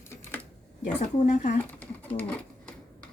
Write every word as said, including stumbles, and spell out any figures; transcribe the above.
เดี๋ยวสักครู่นะคะสักครู่